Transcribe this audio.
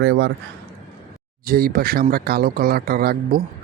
এবার যেই পাশে আমরা কালো কালারটা রাখবো।